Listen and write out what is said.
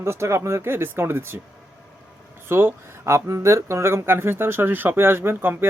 টাকা আপনাদেরকে ডিসকাউন্ট দিচ্ছি। সো আপনাদের কোনো রকম কনফিউশন থাকলে সরাসরি শপে আসবেন, কম্পেয়ার।